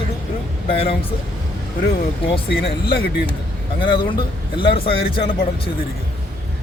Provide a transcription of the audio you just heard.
ഒരു ഡയലോഗ്സ്, ഒരു close scene എല്ലാം കിട്ടിയിട്ടുണ്ട്. അങ്ങനെ അതുകൊണ്ട് എല്ലാവരും സഹകരിച്ചാണ് പടം ചെയ്തിരിക്കുന്നത്.